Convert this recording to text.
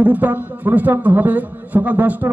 বিদ্যান অনুষ্ঠান হবে সকাল 10টার।